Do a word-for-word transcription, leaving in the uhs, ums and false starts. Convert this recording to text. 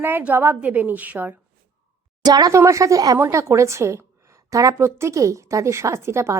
অন্যায়ের জবাব দেবেন ঈশ্বর। যারা তোমার সাথে এমনটা করেছে তারা প্রত্যেকেই তাদের শাস্তিটা পাবে।